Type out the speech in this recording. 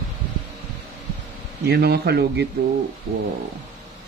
Yan mga kalugit, oh. Wow.